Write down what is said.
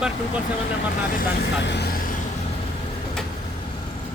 247 number నాదే, దానికి call చేయండి.